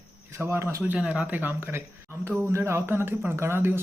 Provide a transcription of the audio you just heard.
એ સવારના સૂઈ જાય અને રાતે કામ કરે. આમ તો ઉંદરડા આવતા નથી, પણ ઘણા દિવસ.